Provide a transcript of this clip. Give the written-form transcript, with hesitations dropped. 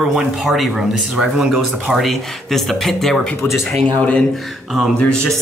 One party room. This is where everyone goes to party. There's the pit there where people just hang out in. There's just